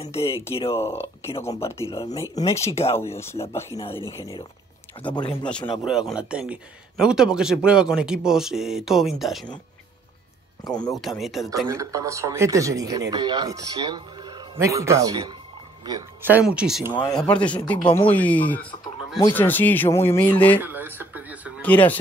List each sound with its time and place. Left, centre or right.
0.0 s speech: left
0.7 s speech: centre
2.7 s speech: left
3.0 s speech: centre
5.1 s speech: centre
5.9 s speech: centre
10.6 s speech: centre
11.0 s speech: centre
11.6 s a man's voice: centre
17.6 s speech: centre
18.1 s speech: centre
20.6 s a sound: centre
21.5 s speech: centre